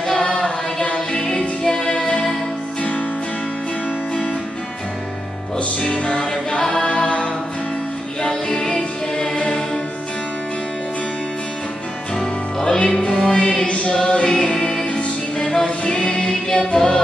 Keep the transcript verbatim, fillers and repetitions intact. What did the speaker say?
Για αλήθειες, πως είναι αργά για αλήθειες. Όλη μου η ζωή συνενοχή και